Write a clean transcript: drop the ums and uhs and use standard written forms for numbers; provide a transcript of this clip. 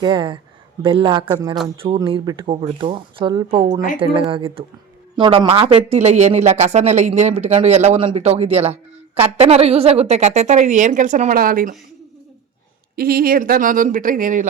ಬೆಲ್ಲ ಹಾಕಿದ್ಮೇಲೆ ಒಂಚೂರು ನೀರು ಬಿಟ್ಕೊಬಿಡ್ತು, ಸ್ವಲ್ಪ ಹೂರ್ಣ ತೆಳ್ಳಗಾಗಿತ್ತು. ನೋಡ, ಮಾಪ್ ಎತ್ತಿಲ್ಲ, ಏನಿಲ್ಲ, ಕಸನೆಲ್ಲ ಹಿಂದೆನೇ ಬಿಟ್ಕೊಂಡು ಎಲ್ಲ ಒಂದೊಂದು ಬಿಟ್ಟು ಹೋಗಿದ್ಯಲ್ಲ. ಕತ್ತೆನಾರು ಯೂಸ್ ಆಗುತ್ತೆ, ಕತ್ತೆ ಥರ ಇದು ಏನು ಕೆಲಸನೂ ಮಾಡಲ್ಲ ನೀನು. ಈ ಅಂತ ಅನ್ನೋದೊಂದು ಬಿಟ್ಟರೆ ಇನ್ನೇನಿಲ್ಲ.